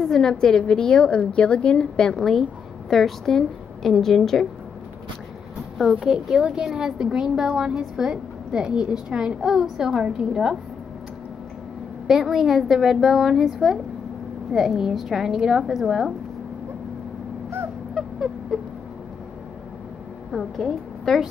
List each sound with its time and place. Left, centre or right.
0.0 s a woman's voice: centre
0.3 s a woman's voice: centre
5.9 s a woman's voice: centre
12.1 s a woman's voice: centre
17.9 s a sound: centre
20.2 s a woman's voice: centre